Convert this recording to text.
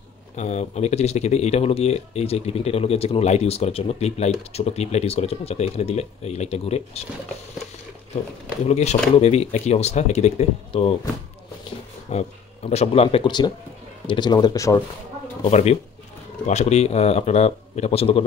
আমি একটা জিনিস দেখিয়ে দিই, এইটা হলো গিয়ে এই যে ক্লিপিংটা, এটা হলো গিয়ে যে কোনো লাইট ইউজ করার জন্য, ক্লিপ লাইট, ছোটো clip light use করার জন্য, যাতে এখানে দিলে এই লাইটটা ঘুরে আসে। তো এগুলো গিয়ে সবগুলো মেবি একই অবস্থা, একই দেখতে। তো আমরা সবগুলো আনপ্যাক করছি না, এটা ছিল আমাদের একটা শর্ট ওভারভিউ। তো আশা করি আপনারা এটা পছন্দ করবেন।